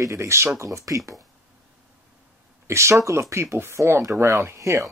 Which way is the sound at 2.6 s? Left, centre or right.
Right.